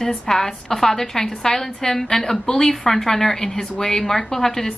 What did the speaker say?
His past, a father trying to silence him, and a bully frontrunner in his way. Mark will have to